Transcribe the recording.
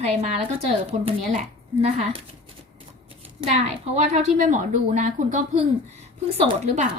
ครมาแล้วก็เจอคนคนนี้แหละนะคะ ได้ เพราะว่าเท่าที่แม่หมอดูนะ คุณก็เพิ่งโสดหรือเปล่า